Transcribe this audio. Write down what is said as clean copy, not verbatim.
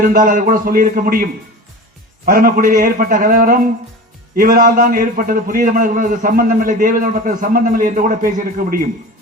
இருந்தால் அதை கூட சொல்லியிருக்க முடியும். பரமக்குடியில் ஏற்பட்ட கலவரம் இவரால் தான் ஏற்பட்டது, புதிய தமிழக சம்பந்தம் இல்லை, தேவேந்திர மக்கள் சம்பந்தம் இல்லை என்று கூட பேசியிருக்க முடியும்.